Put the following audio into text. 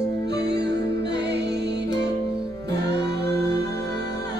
You made it.